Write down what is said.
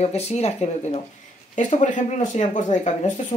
Veo que sí y las que veo que no. Esto, por ejemplo, no sería un corte de camino. Esto es un